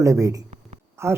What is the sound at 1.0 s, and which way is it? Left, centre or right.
Speech, right.